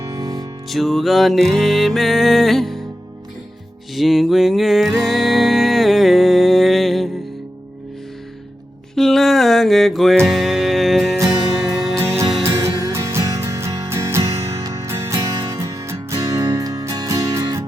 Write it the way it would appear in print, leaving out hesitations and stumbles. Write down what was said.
ကျူကနေမဲ ရင်ခွင်ငယ်တဲ့ လမ်းငယ်ခွင်။